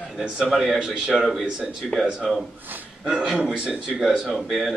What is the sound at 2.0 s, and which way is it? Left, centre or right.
Speech, centre.